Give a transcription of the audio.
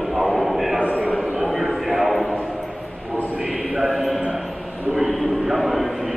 A operação comercial. Os trens da linha 8 Diamante.